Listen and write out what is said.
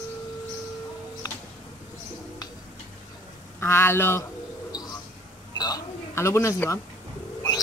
Alo. Da? Alo, bună ziua.